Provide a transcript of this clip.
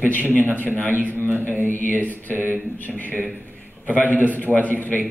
Zbyt silny nacjonalizm jest czymś, prowadzi do sytuacji, w której